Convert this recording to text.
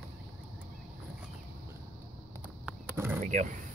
There we go.